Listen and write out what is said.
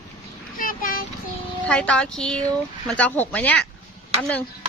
ใครต่อคิว มันจะหกไหมเนี่ยแป๊บนึง